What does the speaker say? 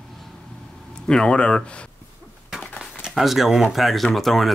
You know, whatever. I just got one more package I'm going to throw in.